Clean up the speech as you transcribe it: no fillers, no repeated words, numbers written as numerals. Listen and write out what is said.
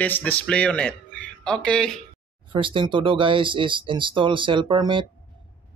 This display unit. Okay. First thing to do guys is install cell permit.